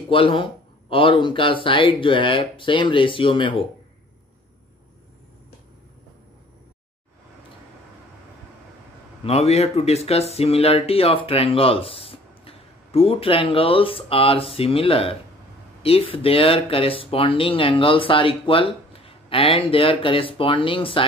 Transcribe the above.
Equal हो और उनका side जो है same ratio में हो। Now we have to discuss similarity of triangles. Two triangles are similar if their corresponding angles are equal and their corresponding sides.